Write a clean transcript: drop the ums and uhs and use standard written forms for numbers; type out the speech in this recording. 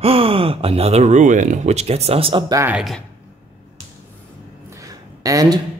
Another ruin, which gets us a bag. And